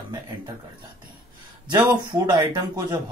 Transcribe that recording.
में एंटर कर जाते हैं। जब वो फूड आइटम को जब